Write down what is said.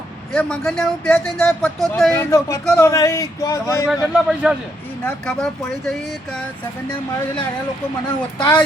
એ મગન્યાનું બે ત્રણ દાડે પત્તો જ નહીં. મગનનો પત્તો નહીં, ક્યાં તમારી પાસે કેટલા પૈસા છે? ઈ ન ખબર પડી જઈ કે સગન્યા મારે એટલે આયા લોકો મને હોતા.